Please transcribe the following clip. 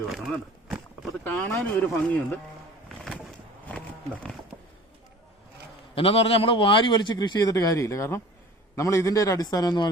വെക്കണം കണ്ടോ. അപ്പോൾ അത് കാണാനും ഒരു ഭംഗിയുണ്ട്. കണ്ടോ? എന്നാന്ന് പറഞ്ഞാൽ നമ്മൾ വാരി വലിച്ച് കൃഷി ചെയ്തിട്ട് കാര്യമില്ല. കാരണം നമ്മൾ ഇതിന്റെ ഒരു അടിസ്ഥാനം എന്ന്.